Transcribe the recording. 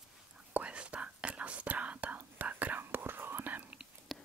Questa è la strada da Gran Burrone.